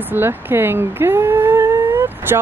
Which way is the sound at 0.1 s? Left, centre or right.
Right.